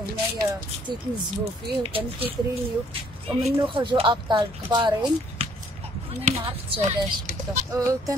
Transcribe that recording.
هنايا تيتنزهوا فيه وكانوا كيترينيو ومنه خرجوا ابطال كبارين، ما عرفتش علاش بالضبط. وكان.